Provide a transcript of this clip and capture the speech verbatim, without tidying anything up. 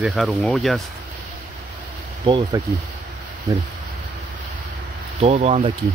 Dejaron ollas. Todo está aquí. Miren. Todo anda aquí.